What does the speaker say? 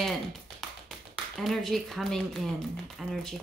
In. Energy coming in. Energy.